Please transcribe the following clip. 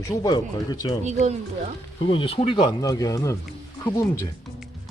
쇼바 역할, 그쵸? 이거는 뭐야? 그건 이제 소리가 안 나게 하는 흡음재.